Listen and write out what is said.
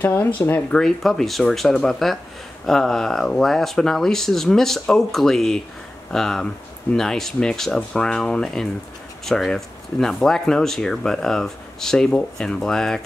Times and had great puppies, so we're excited about that. Last but not least is Miss Oaklee. Nice mix of brown and, sorry, not black nose here, but of sable and black.